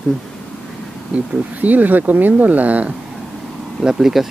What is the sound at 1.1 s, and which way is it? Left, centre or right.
Speech, right.